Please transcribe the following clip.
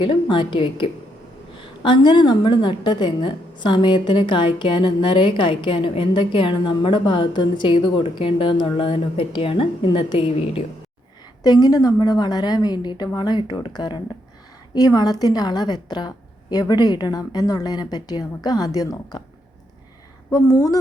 മാറ്റി വയ്ക്കും. അങ്ങനെ നമ്മൾ നട്ട തെങ്ങ് സമയത്തിന് കായ്ക്കാനും നിറയെ കായ്ക്കാനും എന്തൊക്കെയാണ് നമ്മുടെ ഭാഗത്തുനിന്ന് ചെയ്തു കൊടുക്കേണ്ടതെന്നുള്ളതിനെ പറ്റിയാണ് ഇന്നത്തെ ഈ വീഡിയോ. തെങ്ങിന് നമ്മൾ വളരാൻ വേണ്ടിയിട്ട് വളം ഇട്ട് കൊടുക്കാറുണ്ട്. ഈ വളത്തിന്റെ അളവെത്ര, എവിടെ ഇടണം എന്നുള്ളതിനെ പറ്റി നമുക്ക് ആദ്യം നോക്കാം. അപ്പോൾ 3